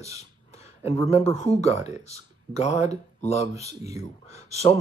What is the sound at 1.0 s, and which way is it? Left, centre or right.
Speech, left.